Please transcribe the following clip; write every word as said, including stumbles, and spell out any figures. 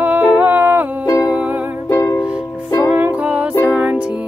Your phone calls aren't